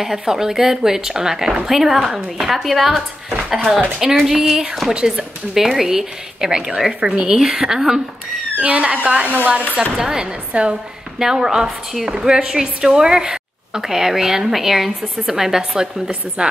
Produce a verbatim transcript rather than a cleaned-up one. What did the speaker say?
I have felt really good, which I'm not gonna complain about. I'm gonna be happy about. I've had a lot of energy, which is very irregular for me. Um, and I've gotten a lot of stuff done. So now we're off to the grocery store. Okay, I ran my errands. This isn't my best look. This is not